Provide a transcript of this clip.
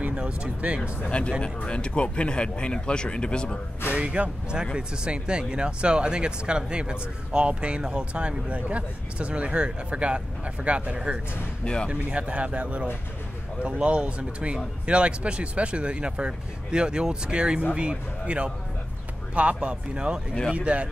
Those two things. And to quote Pinhead, pain and pleasure indivisible. There you go. Exactly. It's the same thing, you know? So I think it's kind of the thing. If it's all pain the whole time, you'd be like, yeah, this doesn't really hurt. I forgot that it hurts. Yeah. I mean, you have to have that little, the lulls in between. You know, like especially the, you know, for the old scary movie, you know, pop up, you know, you need that.